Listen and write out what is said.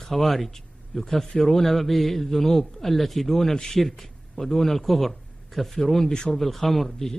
الخوارج يكفرون بالذنوب التي دون الشرك ودون الكفر، يكفرون بشرب الخمر،